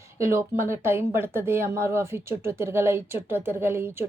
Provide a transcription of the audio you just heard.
ఈ లోపు మనకు టైం పడుతుంది. ఎంఆర్ఓ ఆఫీస్ చుట్టూ తిరగాలి, ఈ చుట్టూ తిరగాలి, ఈ చుట్టూ.